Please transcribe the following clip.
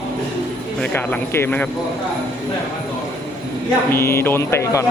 บรรยากาศหลังเกมนะครับ มีโดนเตะก่อน